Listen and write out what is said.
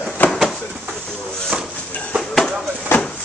Said.